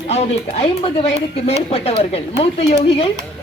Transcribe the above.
அவங்களுக்கு 50 வயதுக்கு மேற்பட்டவர்கள், மூத்த யோகிகள்.